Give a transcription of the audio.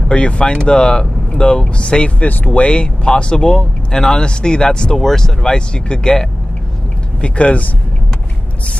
Or you find the safest way possible. And honestly, that's the worst advice you could get, because